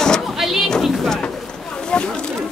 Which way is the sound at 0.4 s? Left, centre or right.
Centre.